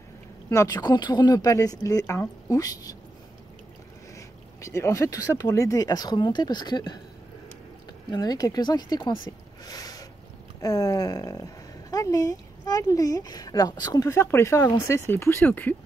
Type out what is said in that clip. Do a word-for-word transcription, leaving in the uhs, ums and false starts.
Non, tu contournes pas les... les... Hein, oust. Puis, en fait, tout ça pour l'aider à se remonter parce que il y en avait quelques-uns qui étaient coincés. Euh... Allez, allez. Alors, ce qu'on peut faire pour les faire avancer, c'est les pousser au cul.